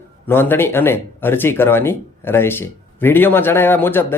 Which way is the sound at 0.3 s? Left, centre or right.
Centre.